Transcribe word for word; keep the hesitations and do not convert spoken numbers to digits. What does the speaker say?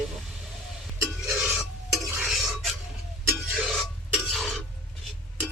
দেবো।